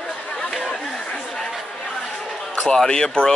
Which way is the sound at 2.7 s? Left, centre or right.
Centre.